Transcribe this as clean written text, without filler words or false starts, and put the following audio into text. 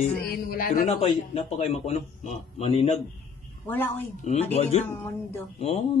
Pero In, wala na. Napay mako ano, maninag. Wala oy. Madilim Wajib. ang mundo. Oh.